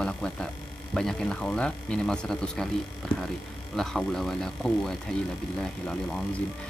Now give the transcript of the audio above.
Wala quwata. Banyakin la haula minimal 100 kali per hari. La haula wala quwata illa billahil aliyil azim.